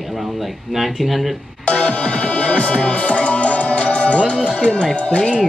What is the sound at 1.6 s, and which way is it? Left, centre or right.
Music, left.